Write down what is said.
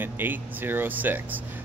806.